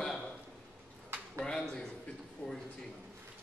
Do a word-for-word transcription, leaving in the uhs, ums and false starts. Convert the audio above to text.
Where I live, fifty-four eighteen.